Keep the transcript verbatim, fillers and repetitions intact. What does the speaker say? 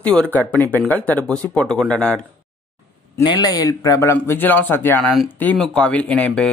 ஒரு கர்ப்பிணி பெண்கள் தடுப்பூசி போட்டுக்கொண்டனர். நெல்லையில் பிரபலம் விஜிலா சத்யானந்த் திமுகவில் இணைவு.